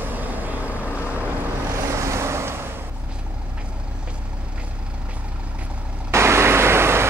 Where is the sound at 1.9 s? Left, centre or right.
Right.